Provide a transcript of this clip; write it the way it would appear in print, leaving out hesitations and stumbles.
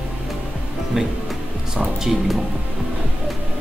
នេះអក្សរ G ពីមុខ។